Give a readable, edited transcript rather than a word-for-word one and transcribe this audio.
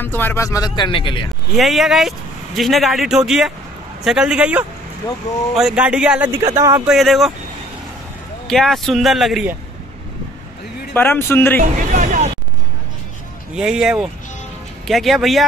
हम तुम्हारे पास मदद करने के लिए। यही है गाइस जिसने गाड़ी ठोकी है, शक्ल दिखाई हो और गाड़ी की हालत दिखाता हूँ आपको। ये देखो क्या सुंदर लग रही है, परम सुंदरी। यही है वो। क्या किया भैया?